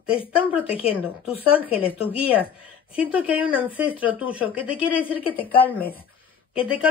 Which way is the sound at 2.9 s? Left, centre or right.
Centre.